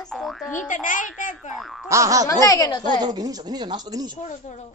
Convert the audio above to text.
ही त डाइट है पण। हाँ, हाँ, मंगाए गेनो तो। थोड़ो थोड़ो गिनी चो, गिनी चो, नाश्तो गिनी चो। थोड़ो थोड़ो।